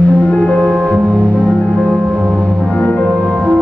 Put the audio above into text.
(no speech)